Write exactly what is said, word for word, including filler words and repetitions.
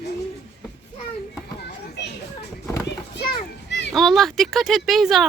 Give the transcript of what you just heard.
Allah, dikkat et Beyza.